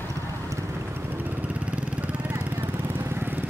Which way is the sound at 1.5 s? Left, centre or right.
Centre.